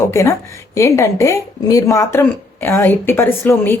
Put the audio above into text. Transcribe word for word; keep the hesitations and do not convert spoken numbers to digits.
ఓకేనా? ఏంటంటే మీరు మాత్రం ఎట్టి పరిస్థితిలో మీ.